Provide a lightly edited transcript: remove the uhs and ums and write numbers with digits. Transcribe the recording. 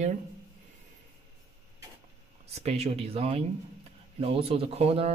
Special design, and also the corner.